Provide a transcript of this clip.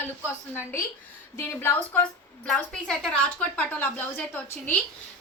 Look వస్తుందండి. దీని blouse piece అయితే రాజ్కోట్ పటోలా బ్లౌజ్ అయితే వచ్చింది.